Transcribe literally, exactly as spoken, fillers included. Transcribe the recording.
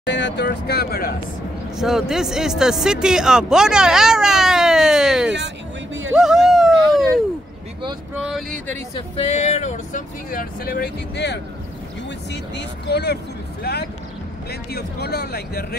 Senator's cameras. So this is the city of Buenos Aires. It will be a little bit crowded because probably there is a fair or something they are celebrating there. You will see this colorful flag, plenty of color like the red.